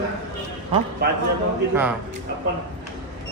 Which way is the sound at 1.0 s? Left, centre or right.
Right.